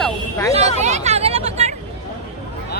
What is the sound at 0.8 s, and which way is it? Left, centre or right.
Hubbub, right.